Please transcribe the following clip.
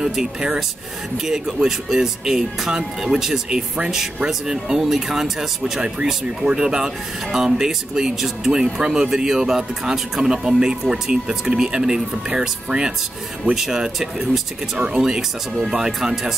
De Paris gig, which is a French resident-only contest, which I previously reported about. Basically, just doing a promo video about the concert coming up on May 14th that's going to be emanating from Paris, France, whose tickets are only accessible by contest.